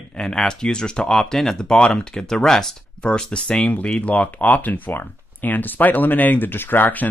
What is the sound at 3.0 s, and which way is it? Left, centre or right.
Speech, left.